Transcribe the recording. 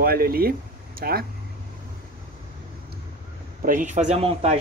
Óleo ali, tá? Pra gente fazer a montagem.